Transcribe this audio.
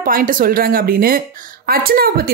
Point சொல்றாங்க அப்படின்னு அர்ச்சனாவை பத்தி.